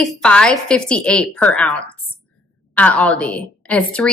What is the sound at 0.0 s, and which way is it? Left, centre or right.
A woman's voice, centre.